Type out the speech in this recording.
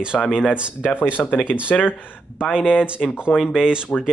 So, I mean, that's definitely something to consider. Binance and Coinbase, we're